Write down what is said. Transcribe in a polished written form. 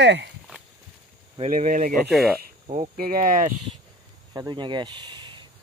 Wele-wele guys. Oke ya? Oke guys. Satunya guys.